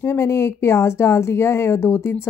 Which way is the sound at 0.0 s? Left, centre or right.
Left.